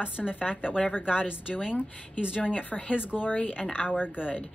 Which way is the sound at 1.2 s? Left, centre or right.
Left.